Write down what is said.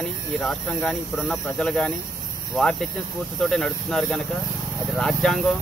ఈ రాష్ట్రం కానీ ఇప్పుడున్న ప్రజలు కానీ వారు తెచ్చిన స్ఫూర్తితోటే నడుస్తున్నారు కనుక అది రాజ్యాంగం.